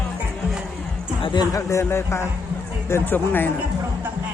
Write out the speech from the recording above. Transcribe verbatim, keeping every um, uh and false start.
อ่ะเดินครับเดินเลยพาเดินชมข้างในหน่อย ดำรงตำแหน่ง